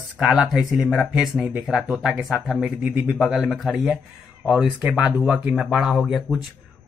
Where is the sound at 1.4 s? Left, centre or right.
Centre.